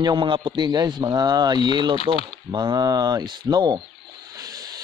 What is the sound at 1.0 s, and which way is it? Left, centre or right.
Speech, right.